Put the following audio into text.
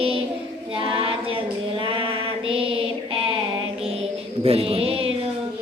راہ جنگلاں دے پے گئے۔ Very good.